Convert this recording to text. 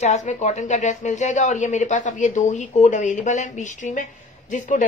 में कॉटन का ड्रेस मिल जाएगा। और ये मेरे पास अब ये दो ही कोड अवेलेबल है बीच ट्री में, जिसको।